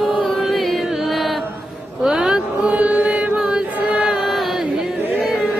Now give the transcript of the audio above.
Rasulillah wa kulli mujahidin.